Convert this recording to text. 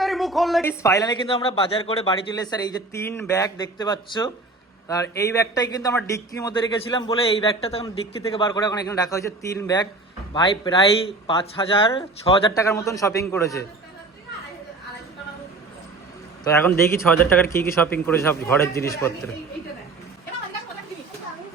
Finally কিন্তু আমরা বাজার করে বাড়ি চলে এসেছি। আর এই যে তিন ব্যাগ দেখতে পাচ্ছ, আর এই ব্যাগটাই কিন্তু আমরা ডিক্কির মধ্যে রেখেছিলাম বলে এই ব্যাগটা তখন ডিক্কি থেকে বার করে এখন এখানে রাখা হয়েছে তিন ব্যাগ। ভাই প্রায় 5000 6000 টাকার মতন শপিং করেছে। তো এখন দেখি 6000 টাকার কী কী শপিং করেছে সব ঘরের জিনিসপত্র।